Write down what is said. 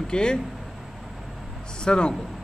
के सरों को।